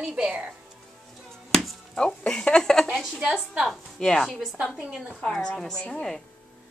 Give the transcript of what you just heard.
Bear. Oh. And she does thump. Yeah. She was thumping in the car on the way here.